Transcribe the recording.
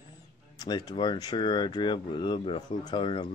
Like the varnish sugar I drew up with a little bit of food coloring.